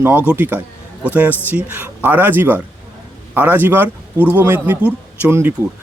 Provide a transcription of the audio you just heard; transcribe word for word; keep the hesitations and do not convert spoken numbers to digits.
ন ঘটিকায় কোথায় আসছি? আরাজিবার, আরাজিবার পূর্ব মেদিনীপুর চণ্ডীপুর।